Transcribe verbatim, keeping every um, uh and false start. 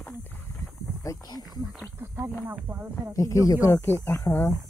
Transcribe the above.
Ay. Más esto está bien aguado, ¿será Es que yo creo que, ajá.